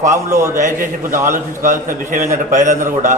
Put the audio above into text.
ఫామ్లో దయచేసి కొంచెం ఆలోచించుకోవాల్సిన విషయం ఏంటంటే ప్రజలందరూ కూడా.